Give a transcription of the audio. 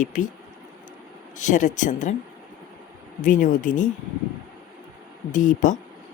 P Sarathchandran, Vinodini, Deepa.